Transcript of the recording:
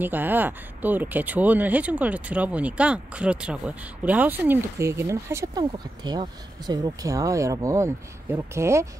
언니가 또 이렇게 조언을 해준 걸 들어보니까 그렇더라고요. 우리 하우스님도 그 얘기는 하셨던 것 같아요. 그래서 이렇게요, 여러분. 이렇게.